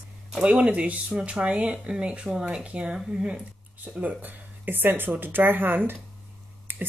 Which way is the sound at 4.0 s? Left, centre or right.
Right.